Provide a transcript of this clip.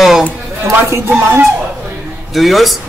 Lamar, can you do mine? Do yours?